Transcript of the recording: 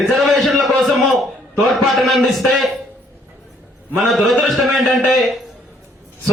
రిజర్వేషన్ల కోసము తోడ్పాటును అందిస్తే మన దురదృష్టం ఏంటంటే.